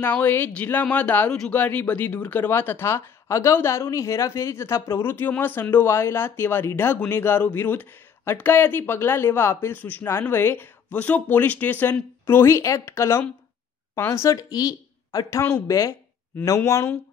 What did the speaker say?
નાઓએ જિલ્લામાં દારૂ જુગારની બદી દૂર કરવા તથા અગાઉ દારૂની હેરાફેરી તથા પ્રવૃત્તિઓમાં સંડોવાયેલા તેવા રીઢા ગુનેગારો વિરુદ્ધ અટકાયતી પગલાં લેવા આપેલ સૂચના અન્વયે વસો પોલીસ સ્ટેશન પ્રોહી એક્ટ કલમ 65E, 98(2), 99.